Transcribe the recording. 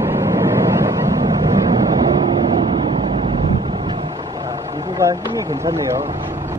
이 구간 힘이 괜찮네요.